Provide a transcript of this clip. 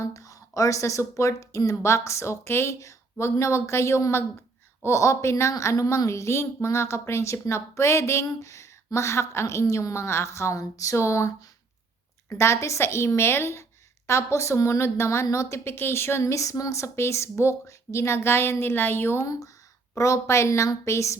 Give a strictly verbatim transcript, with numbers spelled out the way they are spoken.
Or sa support inbox, okay? Wag na wag kayong mag-o-open ng anumang link, mga ka-friendship, na pwedeng ma-hack ang inyong mga account. So, dati sa email, tapos sumunod naman notification mismong sa Facebook, ginagaya nila yung profile ng Facebook.